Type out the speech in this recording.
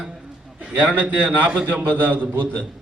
249வது பூத்து.